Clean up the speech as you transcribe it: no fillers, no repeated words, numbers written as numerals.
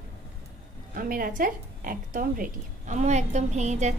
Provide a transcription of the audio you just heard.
আমের আচার একদম রেডি। আমও একদম ভেঙে যাচ্ছে।